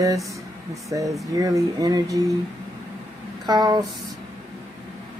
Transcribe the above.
It says yearly energy costs.